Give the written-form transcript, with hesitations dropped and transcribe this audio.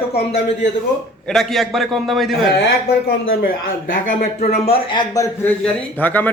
কম দামে দিয়ে দেবো। এটা কি একবারে কম দামে দিবেন? হ্যাঁ, একবারে কম দামে। আর ঢাকা মেট্রো নাম্বার, একবারে ফ্রেশ গাড়ি। ঢাকা।